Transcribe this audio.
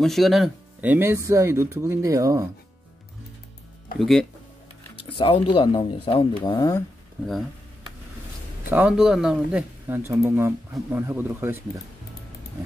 이번 시간에는 MSI 노트북인데요. 요게 사운드가 안 나옵니다. 사운드가 안 나오는데 한 전범감 한번 해보도록 하겠습니다.